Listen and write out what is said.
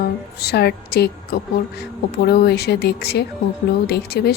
Shirt check ওপরেও এসে দেখছে, ওগুলোও দেখছে। বেশ।